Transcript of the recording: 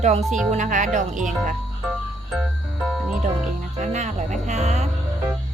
ดองซีอิ๊วนะคะ ดองเองค่ะ อันนี้ดองเองนะคะ น่าอร่อยไหมคะ?